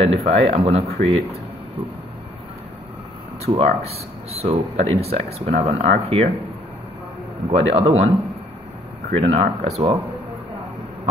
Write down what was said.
Identify, I'm going to create two arcs so that intersects. We're going to have an arc here, and go at the other one, create an arc as well.